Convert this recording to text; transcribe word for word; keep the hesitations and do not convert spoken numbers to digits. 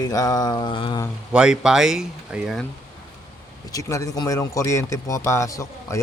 Uh, wifi. Ayan. I-check natin kung mayroong kuryente pumapasok. Ayan.